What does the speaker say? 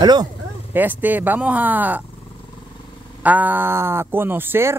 Aló, vamos a conocer.